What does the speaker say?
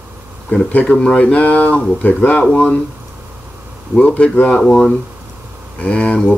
Going to pick them right now. We'll pick that one. We'll pick that one. And we'll